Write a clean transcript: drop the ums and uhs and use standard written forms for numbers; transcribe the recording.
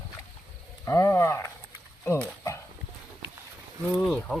นี่ของ